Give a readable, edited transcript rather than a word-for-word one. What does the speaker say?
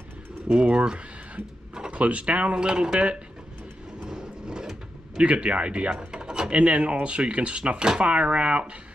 Or close down a little bit. You get the idea. And then also you can snuff your fire out.